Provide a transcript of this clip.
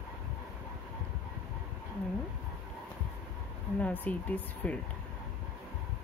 Now see, it is filled.